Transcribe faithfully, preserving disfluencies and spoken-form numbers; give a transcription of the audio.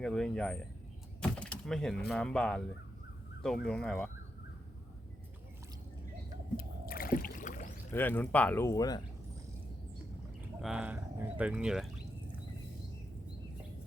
กับตัวใหญ่อะ ไม่เห็นน้ำบานเลย ตมอยู่ตรงไหนวะ เฮ้ยอันนู้นป่าลูวะน่ะ อ่ายังตึงอยู่เลย